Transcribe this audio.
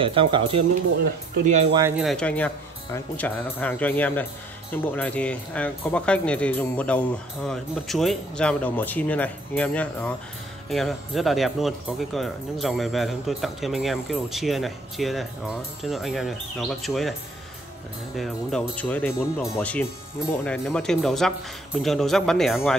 Để tham khảo thêm những bộ này tôi DIY như này cho anh em. Đấy, cũng trả hàng cho anh em đây. Nhưng bộ này thì có bác khách này thì dùng một đầu bắp chuối ra một đầu mỏ chim như này anh em nhé. Đó, anh em rất là đẹp luôn. Có cái những dòng này về thì chúng tôi tặng thêm anh em cái đồ chia này, chia này đó, chất lượng anh em này, đầu bắp chuối này. Đấy, đây là bốn đầu bắp chuối, đây bốn đầu mỏ chim. Những bộ này nếu mà thêm đầu rắc, bình thường đầu rắc bán lẻ ở ngoài.